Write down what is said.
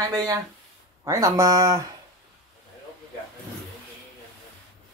Đi nha. Khoảng tầm.